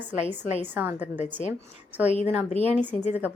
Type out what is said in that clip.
Slice ஸ்லைஸாக வந்துருந்துச்சு. So இது நான் பிரியாணி செஞ்சதுக்கப்புறம்.